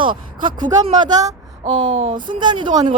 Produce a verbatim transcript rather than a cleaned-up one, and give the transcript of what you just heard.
각 구간마다 어, 순간 이동하는 거.